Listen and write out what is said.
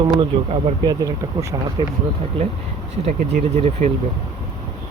মনোযোগ। আবার পেঁয়াজের একটা খোসা হাতে ভরে থাকলে সেটাকে ঝেড়ে ঝেড়ে ফেলবে।